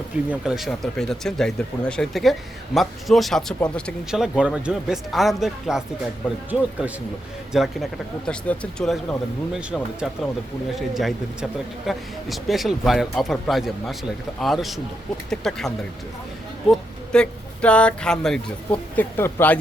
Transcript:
Premium collection আপনারা পেয়ে যাচ্ছেন জাহিদের পূর্ণিমা শাড়ি থেকে মাত্র 750 টাকা ইনশাল্লাহ। গরমের জন্য বেস্ট আরামদায়ক ক্লাসিক একবারে জোর কালেকশনগুলো। যারা কেনাকাটা করতে আসতে যাচ্ছেন চলে আসবেন আমাদের নূর ম্যানশন, আমাদের চারতলা, আমাদের পূর্ণিমা শাড়ি জাহিদ দিচ্ছে আপনারা একটা special viral offer প্রাইজে। মার্শাল এটা তো আরও সুন্দর, প্রত্যেকটা খানদানি ড্রেস, প্রত্যেকটা খানদানি ড্রেস, প্রত্যেকটার প্রাইস।